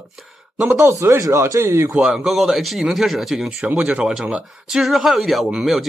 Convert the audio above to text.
那么到此为止啊，这一款高高的 H 异能天使呢就已经全部介绍完成了。其实还有一点我们没有介。